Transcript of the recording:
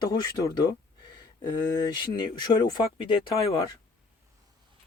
Da hoş durdu. Şimdi şöyle ufak bir detay var.